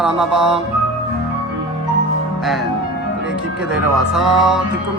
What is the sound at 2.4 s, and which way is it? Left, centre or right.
Music, centre.